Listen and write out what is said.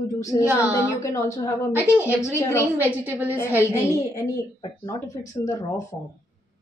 Juices, and then you can also have a I think every green vegetable is healthy. Any, but not if it's in the raw form.